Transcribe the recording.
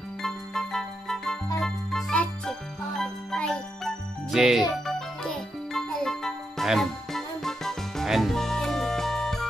H I J K L M N.